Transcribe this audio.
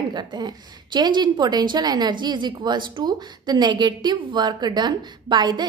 करते हैं। Change in potential energy is equals to the negative work done by the